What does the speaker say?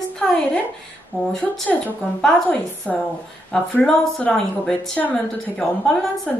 스타일의 쇼츠에 조금 빠져 있어요. 아, 블라우스랑 이거 매치하면 또 되게 언밸런스한